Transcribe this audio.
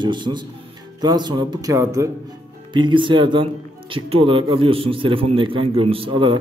Yazıyorsunuz. Daha sonra bu kağıdı bilgisayardan çıktı olarak alıyorsunuz. Telefonun ekran görüntüsü alarak.